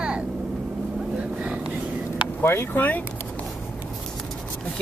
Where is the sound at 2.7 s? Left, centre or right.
Left.